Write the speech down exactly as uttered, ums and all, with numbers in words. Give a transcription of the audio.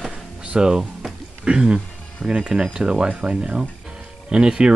So we're gonna connect to the Wi-Fi now. And if you're